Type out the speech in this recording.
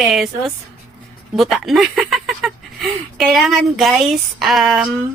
Pesos. Buta na. Kailangan guys,